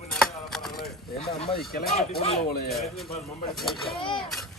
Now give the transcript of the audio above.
என்ன அம்மா கிழங்கு போடல போலயே.